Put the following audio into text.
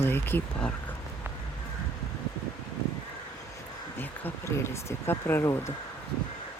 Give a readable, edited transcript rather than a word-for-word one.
Який парк. Яка прелість, яка природа.